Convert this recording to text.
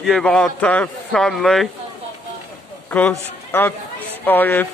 You are the family, because I.